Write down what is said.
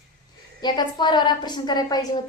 एकाच पोरावर ऑपरेशन करायला पाहिजे होतं.